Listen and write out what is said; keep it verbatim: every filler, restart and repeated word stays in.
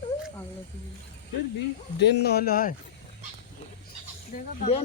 Drain না হলে হয়।